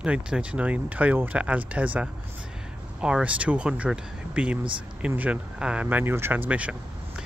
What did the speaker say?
1999 Toyota Altezza RS200 Beams engine, manual transmission.